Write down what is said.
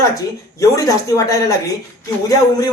एवढी धास्ती वाटायला लागली की उद्या उमरी.